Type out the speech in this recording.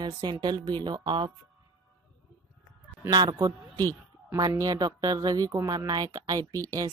Central Bureau of Narcotic माननीय doctor Ravikumar Naik IPS.